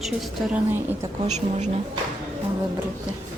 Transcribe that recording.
Іншої сторони, і також можна вибрати.